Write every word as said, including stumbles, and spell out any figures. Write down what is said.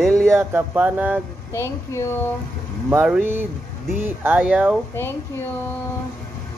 Delia Kapanag. Thank you. Marie D. Ayaw. Thank you.